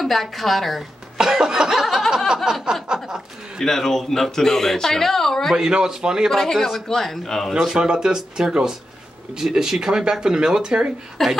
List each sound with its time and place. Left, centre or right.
0.0 s a woman's voice: centre
1.1 s music: centre
2.6 s chuckle: centre
3.5 s speech: centre
5.5 s speech: centre
6.3 s speech: centre
7.7 s speech: centre
11.2 s a woman's voice: centre